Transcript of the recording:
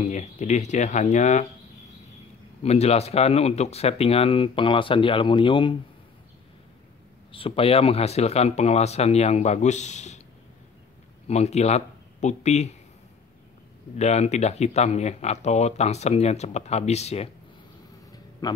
Ya. Jadi saya hanya menjelaskan untuk settingan pengelasan di aluminium supaya menghasilkan pengelasan yang bagus, mengkilat, putih, dan tidak hitam ya, atau tungstennya cepat habis ya. Nah,